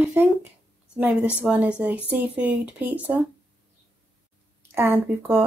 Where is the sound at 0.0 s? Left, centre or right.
Centre.